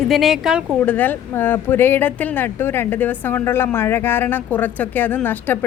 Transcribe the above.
ഇതിനേക്കാൾ കൂടുതൽ പുരയിടത്തിൽ നട്ടു. 2 ദിവസം കൊണ്ടുള്ള മഴ കാരണം കുറച്ചൊക്കെ അത് നഷ്ടപ്പെട്ടു.